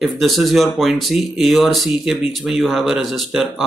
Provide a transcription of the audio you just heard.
If this is your point C, A और C के बीच में you have a resistor.